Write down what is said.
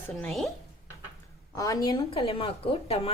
ఉన్నాయి. ఆనియన్, కలెమాకు, టమాటా.